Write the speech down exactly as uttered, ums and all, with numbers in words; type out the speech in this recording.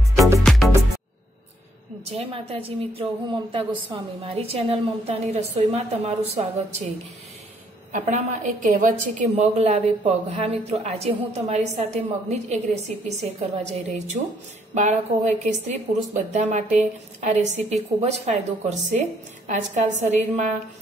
જય માતાજી મિત્રો, હું મમતા ગોસ્વામી, મારી ચેનલ મમતાની રસોઈમાં તમારું સ્વાગત છે. આપણામાં એક કહેવત છે કે મગ લાવે પગ. હા મિત્રો, આજે હું તમારી સાથે મગની જ એક રેસીપી શેર કરવા જઈ રહી છું. બાળકો હોય કે સ્ત્રી પુરુષ, બધા માટે આ રેસીપી ખૂબ જ ફાયદો કરશે. આજકાલ શરીરમાં